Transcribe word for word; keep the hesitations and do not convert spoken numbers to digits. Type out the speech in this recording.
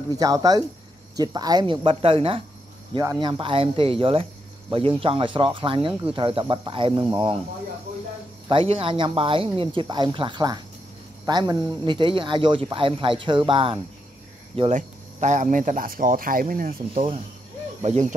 វាចោលទៅជាតិផ្អែមយើងបិទទៅណាយើងអត់ញ៉ាំផ្អែមទេយល់ទេបើយើងចង់ឲ្យស្រកខ្លាញ់ហ្នឹងគឺត្រូវតែបិទផ្អែមហ្នឹងហ្មងតែយើងអាចញ៉ាំបាយមានជាតិផ្អែមខ្លះខ្លះតែមិននេះទេយើងអាចយកជាផ្អែមផ្លែឈើបានយល់ទេតែអត់មានតែដាក់ស្ករថែមទេណាសំទោសណាបើយើង។